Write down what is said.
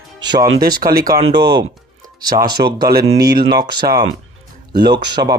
সন্দেশখালী কাণ্ড, শাসক দলের নীল নকশা। লোকসভা।